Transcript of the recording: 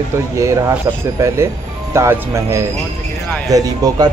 तो ये रहा सबसे पहले ताजमहल, गरीबों का।